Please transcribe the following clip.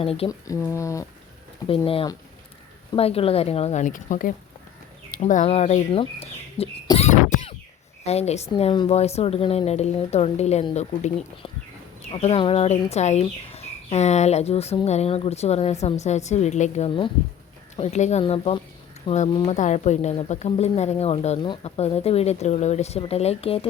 കാണിക്കും, പിന്നെ ബാക്കിയുള്ള കാര്യങ്ങളും കാണിക്കും. ഓക്കെ, അപ്പോൾ നമ്മളവിടെ ഇരുന്നു. ഗൈസ്, ഞാൻ വോയിസ് കൊടുക്കണതിന്റെ ഇടയിൽ തൊണ്ടിയിലെന്തോ കുടുങ്ങി. അപ്പോൾ നമ്മളവിടെ ഇരുന്ന് ചായയും അല്ല ജ്യൂസും കാര്യങ്ങളും കുടിച്ച് കുറേ നേരം സംസാരിച്ച് വീട്ടിലേക്ക് വന്നു. വീട്ടിലേക്ക് വന്നപ്പം അമ്മമ്മ താഴെ പോയിട്ടുണ്ടായിരുന്നു. അപ്പോൾ കമ്പിളി നാരങ്ങ കൊണ്ടുവന്നു. അപ്പോൾ ഇന്നത്തെ വീഡിയോ ഇത്രയേ ഉള്ളൂ. വീഡിയോ ഇഷ്ടപ്പെട്ട ലൈക്ക് ചെയ്യുക.